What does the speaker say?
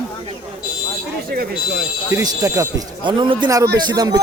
30 টাকা পিস। অন্যান্য দিন আরো বেশি দাম।